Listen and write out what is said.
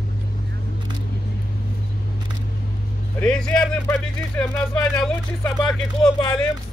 Резервным победителем названия лучшей собаки клуба «Олимп»